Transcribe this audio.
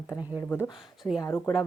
ಅಂತಲೇ ಹೇಳ್ಬೋದು. ಸೊ ಯಾರೂ ಕೂಡ.